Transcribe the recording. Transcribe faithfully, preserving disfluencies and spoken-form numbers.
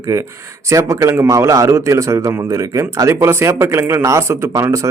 சேப்பக்கிழங்கு மாவில் அறுபத்தேழு சதவீதம் வந்து இருக்குது. அதே போல் சேப்பக்கிழங்குல நார் சத்து பன்னெண்டு.